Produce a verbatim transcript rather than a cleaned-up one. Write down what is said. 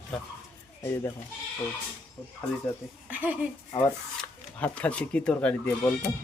এই যে দেখো ও ওর থালিটাতে আবার ভাত খাচ্ছে কি তরকারি দিয়ে বলতো?